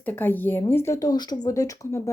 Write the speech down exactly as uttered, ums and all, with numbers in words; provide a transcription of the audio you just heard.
Така ємність для того, щоб водичку набирати.